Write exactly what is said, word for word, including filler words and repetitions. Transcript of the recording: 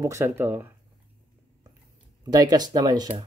Buksan to. Diecast naman siya.